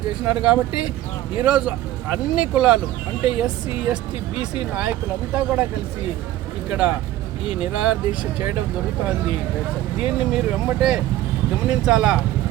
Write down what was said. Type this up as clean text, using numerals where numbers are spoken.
చేసినారు కాబట్టి ఈరోజు అన్ని కులాలు అంటే SC, ST, BC నాయకులంతా కూడా కలిసి ఇక్కడ ఈ నిరాహార దీక్ష చేయడం జరుగుతుంది. దీన్ని మీరు వెంబటే గమనించాలా.